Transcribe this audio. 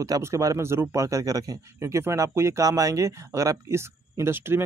होते हैं, आप उसके बारे में ज़रूर पढ़ करके रखें, क्योंकि फ्रेंड आपको ये काम आएंगे अगर आप इस इंडस्ट्री में।